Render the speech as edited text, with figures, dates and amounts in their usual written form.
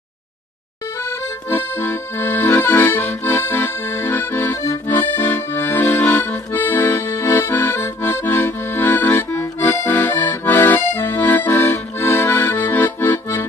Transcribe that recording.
(no speech)